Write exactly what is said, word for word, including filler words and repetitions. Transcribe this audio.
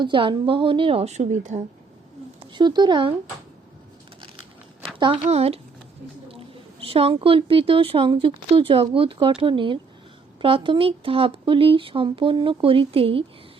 যানবাহনের অসুবিধা। সুতরাং তাহার সংকল্পিত সংযুক্ত জগৎ গঠনের প্রাথমিক ধাপগুলি সম্পন্ন করিতেই।